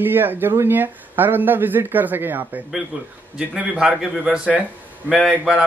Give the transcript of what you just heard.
लिए जरूरी नहीं है हर बंदा विजिट कर सके यहाँ पे। बिल्कुल, जितने भी बाहर के व्यूवर्स हैं, मैं एक बार।